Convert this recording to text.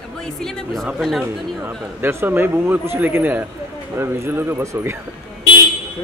वो इसीलिए मैं यहाँ पे नहीं, यहाँ पे that's why मैं बूम में कुछ लेके नहीं आया, मैं विजुअल के बस हो गया।